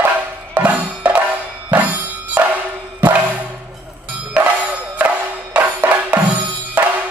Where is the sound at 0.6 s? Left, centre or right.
Right.